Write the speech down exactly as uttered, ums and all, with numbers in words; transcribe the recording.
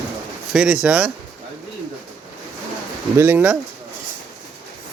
ফিরিস। হ্যাঁ, বিল্ডিং না।